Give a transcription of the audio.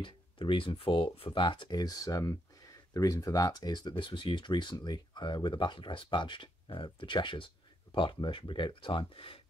The reason for that is that this was used recently with a battledress badged, the Cheshires, were part of the Mercian Brigade at the time.